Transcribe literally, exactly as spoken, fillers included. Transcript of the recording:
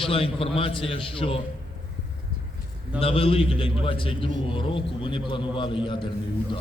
Йшла інформація, що на Великдень двадцять другого року вони планували ядерний удар.